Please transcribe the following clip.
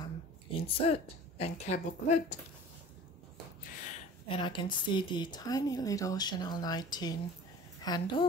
insert and care booklet. And I can see the tiny little Chanel 19 handle.